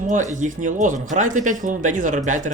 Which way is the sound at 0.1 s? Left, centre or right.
Right.